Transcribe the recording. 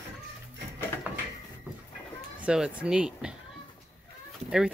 So it's neat. Everything.